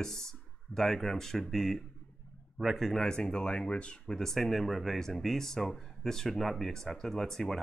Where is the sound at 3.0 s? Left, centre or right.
Centre.